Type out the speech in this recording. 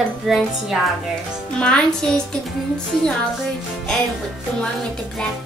The Balenciagas. Mine is the Balenciaga and the one with the black.